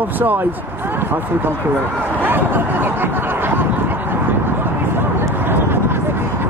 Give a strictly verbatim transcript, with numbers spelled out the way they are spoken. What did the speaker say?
Offside. I think I'm correct.